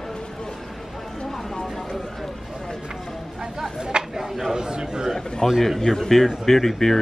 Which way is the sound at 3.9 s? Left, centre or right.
Right.